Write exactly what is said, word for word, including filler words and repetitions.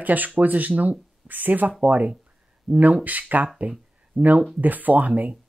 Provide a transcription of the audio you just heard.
Que as coisas não se evaporem, não escapem, não deformem.